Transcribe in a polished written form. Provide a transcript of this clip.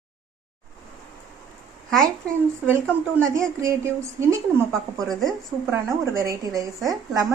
Hi friends, welcome to Nadhiya Creatives. இன்றைக்கி நம்ம பார்க்க போகிறது சூப்பரான ஒரு variety rice, lemon.